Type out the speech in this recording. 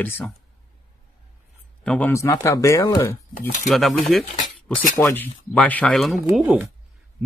Então vamos na tabela de fio AWG. Você pode baixar ela no Google.